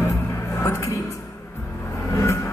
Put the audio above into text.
Odkrit.